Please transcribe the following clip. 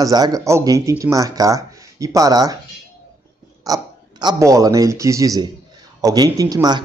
Zaga, alguém tem que marcar e parar a bola, né? Ele quis dizer. Alguém tem que marcar.